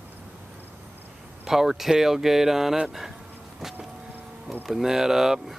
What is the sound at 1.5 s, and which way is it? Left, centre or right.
Speech, centre.